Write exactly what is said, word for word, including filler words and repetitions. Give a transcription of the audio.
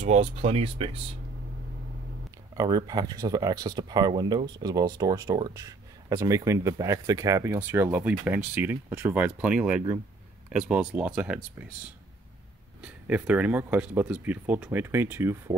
As well as plenty of space. Our rear passengers have access to power windows as well as door storage. As we make way into the back of the cabin, you'll see our lovely bench seating, which provides plenty of legroom as well as lots of headspace. If there are any more questions about this beautiful twenty twenty-two Ford